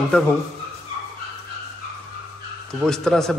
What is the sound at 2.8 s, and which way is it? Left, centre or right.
Speech, centre.